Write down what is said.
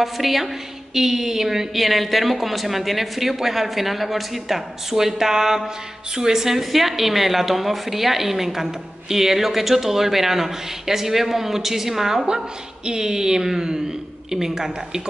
Fría y en el termo, como se mantiene frío, pues al final la bolsita suelta su esencia y me la tomo fría y me encanta. Y es lo que he hecho todo el verano. Y así bebo muchísima agua y me encanta. Y